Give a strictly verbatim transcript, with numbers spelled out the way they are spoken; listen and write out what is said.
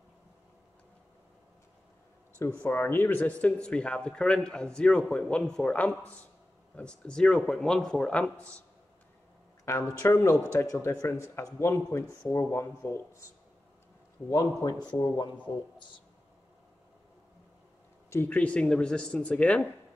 So for our new resistance, we have the current as zero point one four amps, that's zero point one four amps, and the terminal potential difference as one point four one volts. one point four one volts. Decreasing the resistance again.